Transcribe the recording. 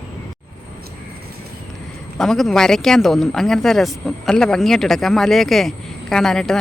നമുക്ക് വരയ്ക്കാൻ തോന്നും, അങ്ങനത്തെ രസം, നല്ല ഭംഗിയായിട്ട് കിടക്കാം. മലയൊക്കെ കാണാനായിട്ട്.